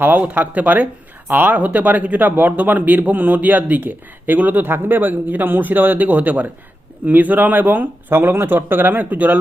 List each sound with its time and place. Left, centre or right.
0.0 s speech: right
8.1 s speech: right